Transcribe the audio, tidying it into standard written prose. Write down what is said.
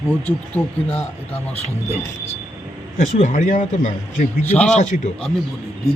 উপযুক্ত কিনা এটা আমার সন্দেহ হচ্ছে। হ্যাঁ, শুধু হরিয়ানা তো নয়, যে বিজেপি শাসিত। আমি বলি।